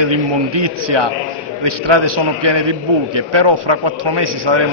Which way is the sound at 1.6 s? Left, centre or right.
Right.